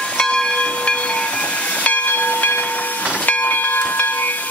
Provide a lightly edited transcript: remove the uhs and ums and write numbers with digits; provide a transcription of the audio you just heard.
(no speech)